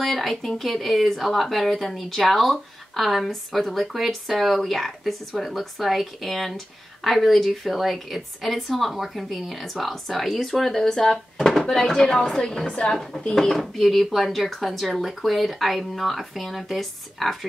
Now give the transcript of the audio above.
I think it is a lot better than the gel or the liquid. So yeah, this is what it looks like, and I really do feel like it's a lot more convenient as well. So I used one of those up, but I did also use up the Beautyblender Cleanser Liquid. I'm not a fan of this after